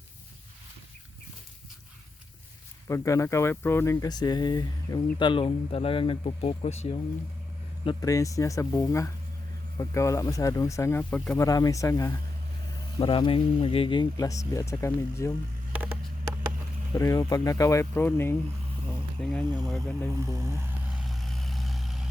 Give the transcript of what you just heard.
Pagka naka-Y pruning kasi, yung talong talagang nagpo-focus yung nutrients niya sa bunga. Pagka wala masyadong sanga, pagka maraming sanga, maraming magiging class B at saka medium. Pero yung pag naka-Y pruning, oh, tingnan nyo, magaganda yung bunga.